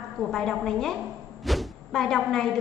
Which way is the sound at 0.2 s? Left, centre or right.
Centre.